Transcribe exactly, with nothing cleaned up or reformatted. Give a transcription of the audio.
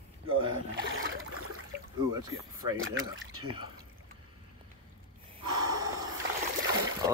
Go ahead. Ooh, that's getting frayed up too.